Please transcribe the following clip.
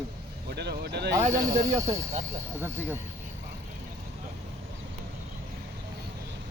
ওটার। জানি দেরি আছে। আচ্ছা ঠিক আছে।